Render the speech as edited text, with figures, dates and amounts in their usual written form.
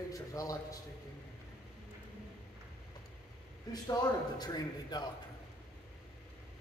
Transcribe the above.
Pictures, I like to stick in there. Who started the Trinity doctrine?